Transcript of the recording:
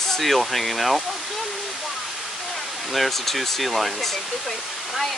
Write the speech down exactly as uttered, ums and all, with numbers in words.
Seal hanging out. And there's the two sea lions.